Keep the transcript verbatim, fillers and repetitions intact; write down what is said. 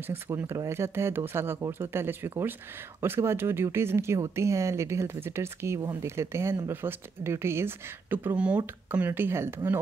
School में करवाया जाता है। दो साल का कोर्स होता है L H V course. और उसके बाद जो ड्यूटीज़ इनकी होती हैं lady health visitors की, वो हम देख लेते हैं। Number first duty is to promote community health। उन्होंने।